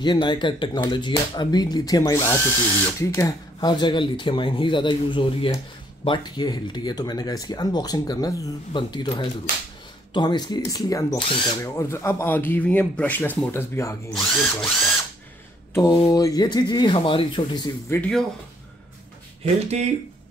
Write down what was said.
ये नायका टेक्नोलॉजी है, अभी लिथियम आयन आ चुकी हुई है, ठीक है, हर जगह लिथियम आयन ही ज़्यादा यूज़ हो रही है, बट ये हिल्टी है, तो मैंने कहा इसकी अनबॉक्सिंग करना बनती तो है ज़रूर, तो हम इसकी इसलिए अनबॉक्सिंग कर रहे हैं। और अब आ गई हुई हैं ब्रशलेस मोटर्स भी आ गई हैं, ये ब्रश। तो ये थी जी हमारी छोटी सी वीडियो हिल्टी।